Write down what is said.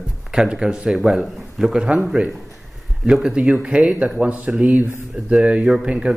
County Council say, well, look at Hungary. Look at the UK that wants to leave the European